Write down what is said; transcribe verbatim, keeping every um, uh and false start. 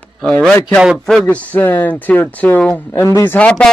All right, Caleb Ferguson, tier two. And these hot boxes.